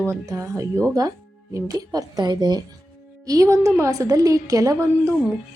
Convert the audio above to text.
ಅಂತಹ ಯೋಗ ನಿಮಗೆ ಬರ್ತಾ ಇದೆ. ಈ ಒಂದು ಮಾಸದಲ್ಲಿ ಕೆಲವೊಂದು ಮುಖ್ಯ.